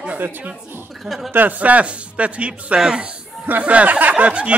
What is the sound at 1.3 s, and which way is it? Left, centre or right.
Speech, right.